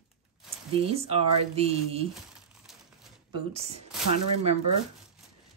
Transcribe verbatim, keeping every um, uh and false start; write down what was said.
These are the boots. I'm trying to remember.